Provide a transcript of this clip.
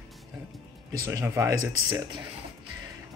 Missões navais, etc.